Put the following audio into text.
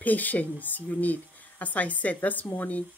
Patience you need. As I said this morning,